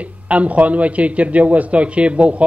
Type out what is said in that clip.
ئەم خانووە کێ کردیە وەستا کێ بەو.